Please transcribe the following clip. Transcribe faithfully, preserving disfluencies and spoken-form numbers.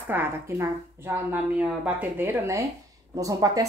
Clara aqui na, já na minha batedeira, né? Nós vamos bater.